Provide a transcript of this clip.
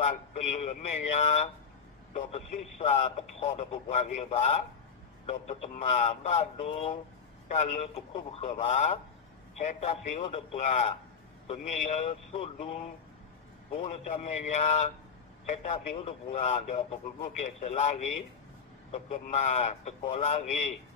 ကလုာ်အမဲာ်ညါ ဒီးပသ့စးပထီၣ်ဒီးပပှၤကလုာ်ဘၣ်, ဒီးပတမၤဘၣ်ဒိတၢ်လၢပခိၣ်ပဃၢၤဘၣ်. ဖဲတၢ်သ့အိၣ်ဒီးပှၤ ပမ့ၢ်လၢသိၣ်ဒူ ပအိၣ်လၢတၢ်မဲာ်ညါ, ဖဲတၢ်သ့အိၣ်ဒီးပှၤဒီးပကဂုာ်ကျဲးစၢးလၢအဂ့ၤ, ပကမၤသကိးလၢအဂ့ၤ.